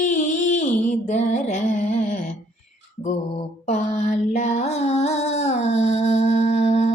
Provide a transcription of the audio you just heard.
Gopala.